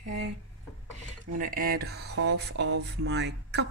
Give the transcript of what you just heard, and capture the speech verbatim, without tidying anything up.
Okay, I'm gonna add half of my cup.